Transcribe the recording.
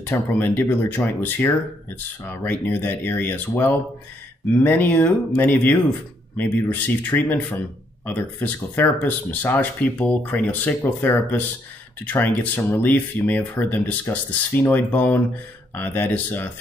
Temporomandibular joint was here. It's right near that area as well. Many of you who've maybe received treatment from other physical therapists, massage people, craniosacral therapists to try and get some relief. You may have heard them discuss the sphenoid bone. That is